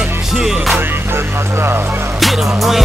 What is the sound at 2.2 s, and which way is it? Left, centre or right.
Music, centre.